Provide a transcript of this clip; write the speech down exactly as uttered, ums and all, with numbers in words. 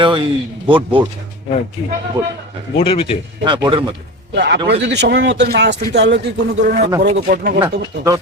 ওই boat boat হ্যাঁ, কি বোট। বোটের ভিতরে? হ্যাঁ, বোটের মধ্যে। আপনারা যদি সময় মতো না আসতেন তাহলে কি কোনো ধরনের বড় ঘটনা ঘটতে পারতো? তো।